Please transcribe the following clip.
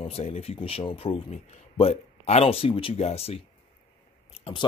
What I'm saying? If you can show and prove me. But I don't see what you guys see. I'm sorry.